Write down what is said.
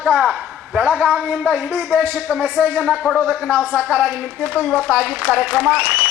ಬೆಳಗಾವಿಯಿಂದ ಇಡೀ ದೇಶಕ್ಕೆ ಮೆಸೇಜ್ ಅನ್ನ ಕೊಡೋದಕ್ಕೆ ನಾವು ಸಹಕಾರ ಆಗಿ ನಿಂತಿದ್ದು ಇವತ್ತಾಗಿದ್ದ ಕಾರ್ಯಕ್ರಮ.